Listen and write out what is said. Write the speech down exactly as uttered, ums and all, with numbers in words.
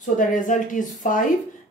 So the result is five.